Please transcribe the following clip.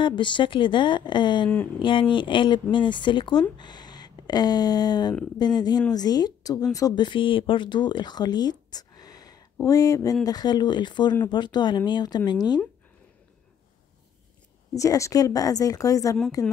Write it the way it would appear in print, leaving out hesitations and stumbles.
بالشكل ده، يعني قالب من السيليكون، بندهنه زيت وبنصب فيه برضو الخليط وبندخله الفرن برضو على 180. دي اشكال بقى زي الكايزر، ممكن.